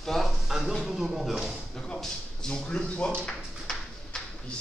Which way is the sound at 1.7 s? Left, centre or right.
Centre.